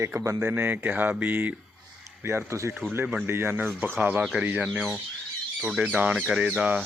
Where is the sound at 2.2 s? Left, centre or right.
Right.